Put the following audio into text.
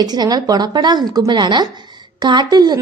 ഞങ്ങൾ പുറപ്പെടാൻ നിൽക്കുമ്പോഴാണ് കാട്ടിൽ നിന്ന്.